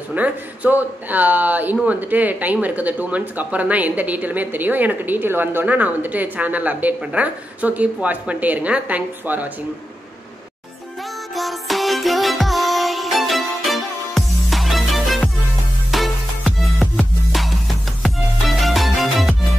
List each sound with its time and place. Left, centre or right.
0.1 s speech: right
11.3 s music: centre